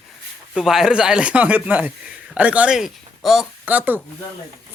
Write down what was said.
तू बाहेर जायला मागत नाही. अरे का रे, ओ का तू?